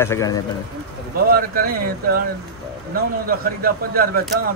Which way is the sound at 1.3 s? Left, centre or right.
Right.